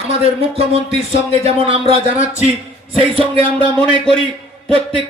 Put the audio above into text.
আমাদের মুখ্যমন্ত্রীর সঙ্গে যেমন আমরা জানাচ্ছি, সেই সঙ্গে আমরা মনে করি প্রত্যেক।